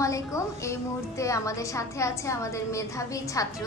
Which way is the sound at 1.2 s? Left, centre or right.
Centre.